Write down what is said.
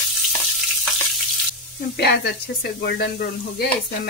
प्याज अच्छे से गोल्डन ब्राउन हो गया। इसमें।